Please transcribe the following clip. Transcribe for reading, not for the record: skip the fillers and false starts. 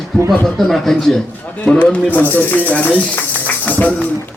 कृपा फक्त नाथांची आहे. म्हणून मी म्हणतो की आदेश आपण.